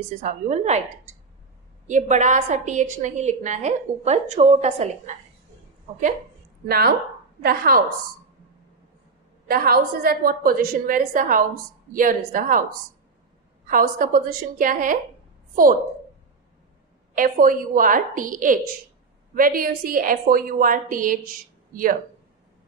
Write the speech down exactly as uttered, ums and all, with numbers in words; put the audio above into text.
This is how you will write it. ये बड़ा सा T H नहीं लिखना है, ऊपर छोटा सा लिखना है. Okay, now the house. The house is at what position? Where is the house? Here is the house. House का position क्या है? Fourth. F O U R T H. Where do you see F O U R T H? Here.